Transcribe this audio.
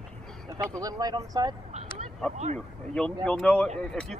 I felt a little light on the side. Up to you. You'll know if you.